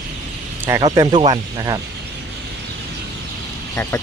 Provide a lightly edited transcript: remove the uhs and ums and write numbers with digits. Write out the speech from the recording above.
แขกเขาเต็มทุกวันนะครับ แขกประ